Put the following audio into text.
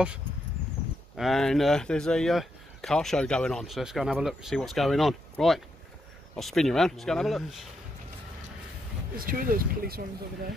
And there's a car show going on, so let's go and have a look, see what's going on. Right, I'll spin you around, let's go and have a look. There's two of those police ones over there.